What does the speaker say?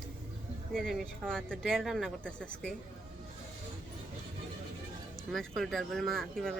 নিরামিষ খাওয়া তো ডাল রান্না করতেছে আজকে, মাসকল ডাল। বলে মা কীভাবে।